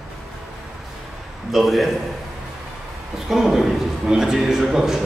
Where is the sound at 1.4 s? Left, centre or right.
Centre.